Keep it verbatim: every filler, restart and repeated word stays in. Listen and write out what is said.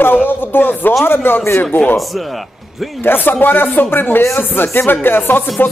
Ovo duas horas, meu amigo. Essa agora é a sobremesa. Quem vai querer? Só se for.